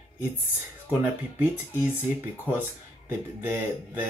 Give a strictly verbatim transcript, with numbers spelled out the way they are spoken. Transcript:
It's gonna be a bit easy because the, the, the